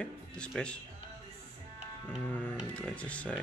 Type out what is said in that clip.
The space. Let's just say.